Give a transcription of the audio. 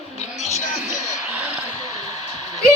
İçeride.